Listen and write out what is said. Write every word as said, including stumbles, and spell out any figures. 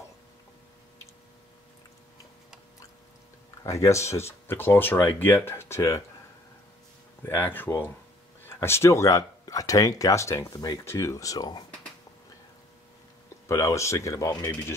I guess it's the closer I get to the actual, I still got a tank, gas tank to make too, so. But I was thinking about maybe just